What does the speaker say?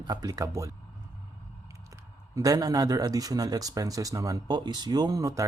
Applicable. Then another additional expenses naman po is yung notarial.